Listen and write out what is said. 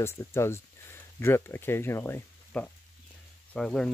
It does drip occasionally, but so I learned.